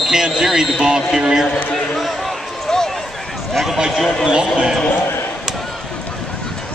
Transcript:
Canzeri, the ball carrier. Tackled by Jordan Lomax.